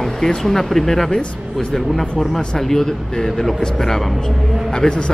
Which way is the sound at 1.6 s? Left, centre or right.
Left.